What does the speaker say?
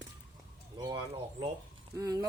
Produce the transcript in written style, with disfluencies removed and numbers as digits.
เมื่อวานออกรบ เมื่อ